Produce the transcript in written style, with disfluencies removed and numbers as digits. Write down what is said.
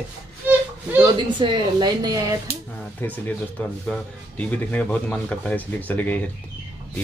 2 दिन से लाइन नहीं आया था। हाँ, तो इसलिए दोस्तों हमको टीवी देखने का बहुत मन करता है, इसलिए चली गई है।